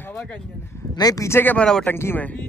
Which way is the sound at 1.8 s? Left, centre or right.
Left.